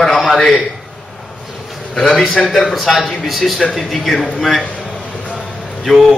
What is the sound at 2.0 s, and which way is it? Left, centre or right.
Speech, centre.